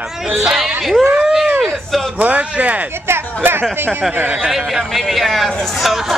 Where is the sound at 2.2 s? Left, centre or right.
Right.